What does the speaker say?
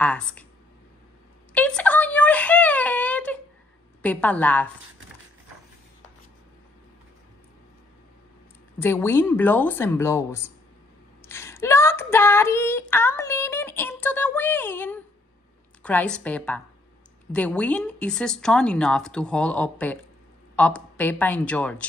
Asks. It's on your head, Peppa laughed. The wind blows and blows. Look, Daddy, I'm leaning into the wind, cries Peppa. The wind is strong enough to hold up Peppa and George.